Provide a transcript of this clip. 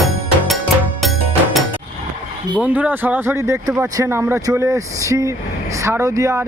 বন্ধুরা, সরাসরি দেখতে পাচ্ছেন আমরা চলে এসেছি শারদীয়ার।